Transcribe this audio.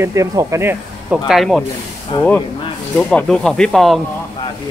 เตรียมถกกันเนี่ยตกใจหมดโอ้ดูบอกดูของพี่ปอง